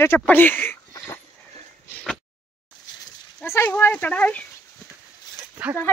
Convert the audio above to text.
चप्पल। ऐसा ही हुआ है चढ़ाई। चढ़ाई।